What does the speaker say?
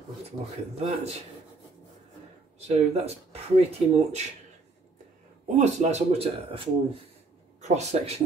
Let's look at that. So that's pretty much almost a full cross section.